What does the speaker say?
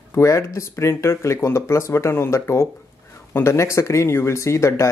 To add this printer, click on the plus button on the top. On the next screen, you will see the